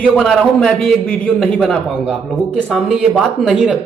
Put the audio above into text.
बना रहा हूं, मैं भी एक वीडियो नहीं बना पाऊंगा, आप लोगों के सामने ये बात नहीं रख।